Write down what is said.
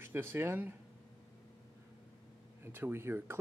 Push this in until we hear it click.